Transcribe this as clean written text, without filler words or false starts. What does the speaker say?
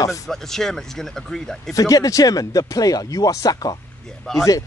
But the chairman is going to agree that. Forget the chairman, the player. You are Saka. Yeah, but is it?